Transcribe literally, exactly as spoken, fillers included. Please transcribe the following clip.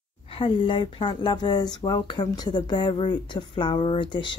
Hello plant lovers, welcome to the Bare Root to Flower edition.